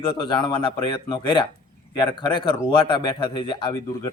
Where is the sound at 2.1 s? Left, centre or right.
Left.